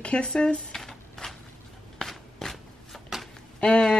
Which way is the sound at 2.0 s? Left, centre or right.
Centre.